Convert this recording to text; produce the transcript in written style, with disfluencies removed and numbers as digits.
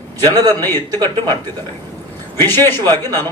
ಜನರನ್ನ ಎತ್ತುಕಟ್ಟು ಮಾಡ್ತಿದ್ದಾರೆ. ವಿಶೇಷವಾಗಿ ನಾನು.